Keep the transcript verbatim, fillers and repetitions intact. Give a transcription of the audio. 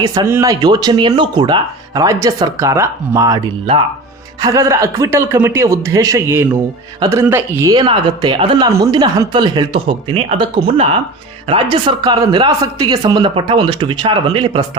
ಸಣ್ಣ ಯೋಚನೆಯನ್ನು ಕೂಡ ರಾಜ್ಯ ಸರ್ಕಾರ ಮಾಡಿಲ್ಲ. ಹಾಗಾದರೆ ಅಕ್ವಿಟಲ್ ಕಮಿಟಿಯ ಉದ್ದೇಶ ಏನು, ಅದರಿಂದ ಏನಾಗುತ್ತೆ, ಅದನ್ನು ನಾನು ಮುಂದಿನ ಹಂತದಲ್ಲಿ ಹೇಳ್ತಾ ಹೋಗ್ತೀನಿ. ಅದಕ್ಕೂ ಮುನ್ನ ರಾಜ್ಯ ಸರ್ಕಾರದ ನಿರಾಸಕ್ತಿಗೆ ಸಂಬಂಧಪಟ್ಟ ಒಂದಷ್ಟು ವಿಚಾರವನ್ನು ಇಲ್ಲಿ ಪ್ರಸ್ತಾಪ.